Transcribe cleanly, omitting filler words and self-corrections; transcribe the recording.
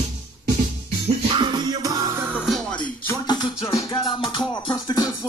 We finally arrived at the party. Drunk as a jerk, got out my car, pressed the cliff.